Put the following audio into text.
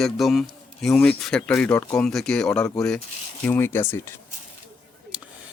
একদম humicfactory.com থেকে order করে হিউমিক অ্যাসিড।